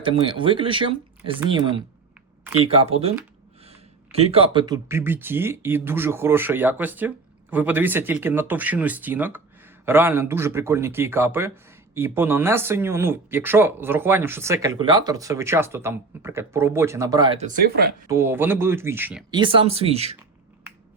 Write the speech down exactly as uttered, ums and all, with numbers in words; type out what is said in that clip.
Ми виключимо, знімемо кейкап один. Кейкапи тут P B T і дуже хорошої якості. Ви подивіться тільки на товщину стінок. Реально дуже прикольні кейкапи. І по нанесенню, ну, якщо з урахуванням, що це калькулятор, це ви часто там, наприклад, по роботі набираєте цифри, то вони будуть вічні. І сам свіч.